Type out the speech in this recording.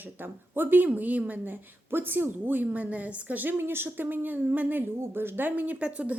Там: обійми мене, поцілуй мене, скажи мені, що ти мене любиш, дай мені 500.